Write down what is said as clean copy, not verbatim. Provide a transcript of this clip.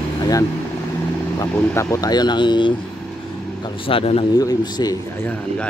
Ayan. Papunta po tayo ng kalsada ng UMC. Ayan, guys.